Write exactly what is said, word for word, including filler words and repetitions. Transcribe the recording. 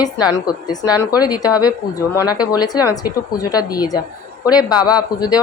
স্নান করতে, স্নান করে দিতে হবে পুজো। মনাকে বলেছিলাম আজকে একটু পুজোটা দিয়ে যা। ওরে বাবা, পুজো দেওয়া।